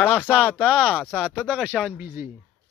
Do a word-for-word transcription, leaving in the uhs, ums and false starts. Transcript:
اړخ ساته ساته دغه شان بیزي.